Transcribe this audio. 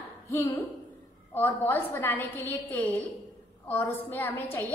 हींग और बॉल्स बनाने के लिए तेल और उसमें हमें चाहिए।